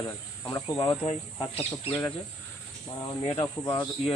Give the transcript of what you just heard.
আমরা খুব আহত হই, হাত ফাত সব পুড়ে গেছে। মানে আমার মেয়েটাও খুব আহত।